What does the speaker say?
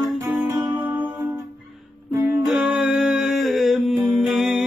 De mí.